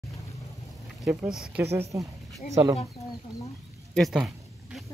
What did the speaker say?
¿Qué pues? ¿Qué es esto? Salón. Esta.